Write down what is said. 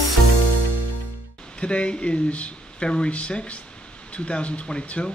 Today is February 6th, 2022.